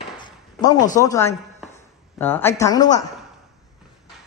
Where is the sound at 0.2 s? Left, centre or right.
Centre.